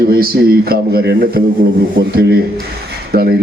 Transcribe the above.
ವಹಿಸಿ ಈ ಕಾಮಗಾರಿಯನ್ನು ತೆಗೆದುಕೊಳ್ಳಬೇಕು ಅಂತೇಳಿ ನಾನು.